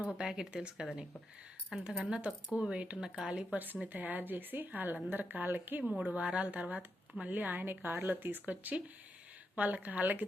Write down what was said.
ఒక ప్యాకెట్ తెలుసు కదా నీకు, అంతకన్నా తక్కువ వెయిట్ ఉన్న కాలిపర్స్ని తయారు చేసి వాళ్ళందరి కాళ్ళకి 3 వారాల తర్వాత మళ్ళీ ఆయనే కారులో తీసుకొచ్చి వాళ్ళ కాళ్ళకి.